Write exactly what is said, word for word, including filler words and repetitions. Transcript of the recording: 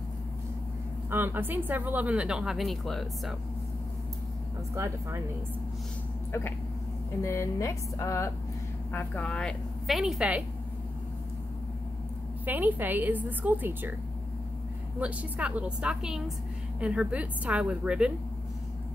Um, I've seen several of them that don't have any clothes, so I was glad to find these. Okay, and then next up, I've got Fanny Faye. Fanny Faye is the school teacher. Look, she's got little stockings and her boots tie with ribbon.